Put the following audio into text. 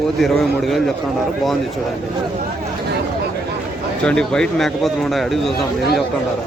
పోతే 23,000 చెప్తున్నారు. బాగుంది చూడండి. చూడండి, వైట్ మేకపోతులు ఉన్నాయి, అడిగి చూద్దాం ఏం చెప్తున్నారు.